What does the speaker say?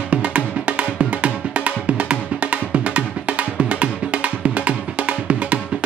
(no speech)